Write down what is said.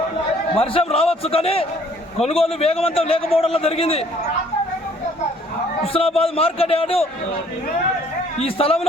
వర్షం రావచ్చు కానీ కొనుగోలు వేగవంతం లేకపోవడంలో జరిగింది. హుస్నాబాద్ మార్కెట్ యార్డు ఈ స్థలంలో.